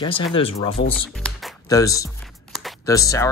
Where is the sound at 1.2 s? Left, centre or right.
Centre.